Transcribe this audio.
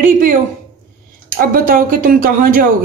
पे हो। अब बताओ कि तुम कहाँ जाओगे?